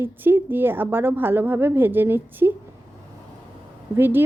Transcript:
দিচ্ছি, দিয়ে আবারও ভালোভাবে ভেজে নিচ্ছি। ভিডিও।